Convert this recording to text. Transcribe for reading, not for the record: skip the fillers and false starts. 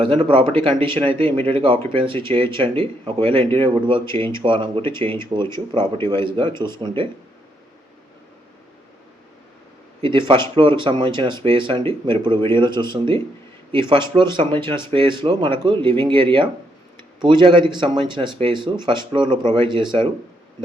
Present property condition అయితే ఇమీడియట్గా occupancy చేయొచ్చండి. ఒకవేళ interior wood work చేయించుకోవాలనుకుంటే చేయించుకోవచ్చు. ప్రాపర్టీ వైజ్గా చూసుకుంటే ఇది ఫస్ట్ ఫ్లోర్కి సంబంధించిన స్పేస్ అండి. మీరు ఇప్పుడు వీడియోలో చూస్తుంది. ఈ ఫస్ట్ ఫ్లోర్కి సంబంధించిన స్పేస్లో మనకు లివింగ్ ఏరియా, పూజా గదికి సంబంధించిన స్పేస్ ఫస్ట్ ఫ్లోర్లో ప్రొవైడ్ చేశారు.